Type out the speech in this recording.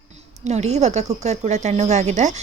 ನೋಡಿ, ಇವಾಗ ಕುಕ್ಕರ್ ಕೂಡ ತಣ್ಣಗಾಗಿದೆ.